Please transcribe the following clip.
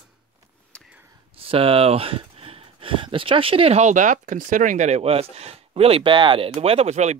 So the structure did hold up, considering that it was really bad. The weather was really